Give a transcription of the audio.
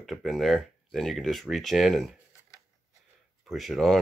Up in there, then you can just reach in and push it on.